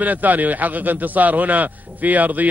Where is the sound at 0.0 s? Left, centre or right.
Right.